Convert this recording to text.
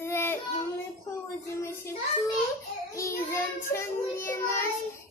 I my położymy się tu i zaciągnie nas.